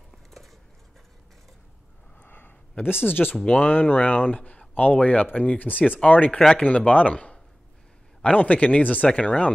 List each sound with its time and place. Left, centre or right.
0.1 s a sound: centre
2.1 s sniff: left
3.1 s speech: left
3.4 s speech: left
6.3 s speech: centre
6.9 s speech: left